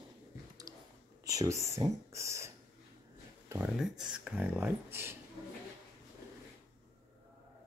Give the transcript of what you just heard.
Two sinks, toilet, skylight.